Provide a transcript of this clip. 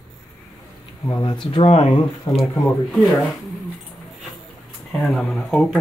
While that's drying, I'm going to come over here and I'm going to open